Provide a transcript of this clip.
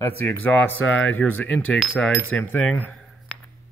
That's the exhaust side. Here's the intake side, same thing.